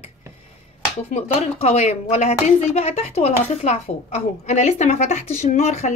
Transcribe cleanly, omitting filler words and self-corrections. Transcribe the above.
وفي مقدار القوام، ولا هتنزل بقى تحت ولا هتطلع فوق. اهو أنا لسه ما فتحتش النار، خلي.